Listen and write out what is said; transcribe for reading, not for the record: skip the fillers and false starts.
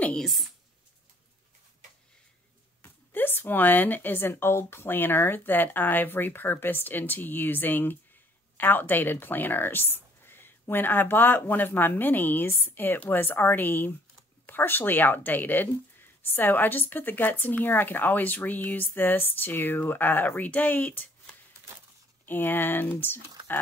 Minis. This one is an old planner that I've repurposed into using outdated planners. When I bought one of my minis, it was already partially outdated. So I just put the guts in here. I can always reuse this to redate and